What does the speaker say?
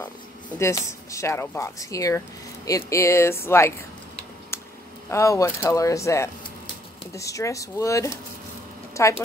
This shadow box here. It is like, oh, what color is that? Distressed wood type of.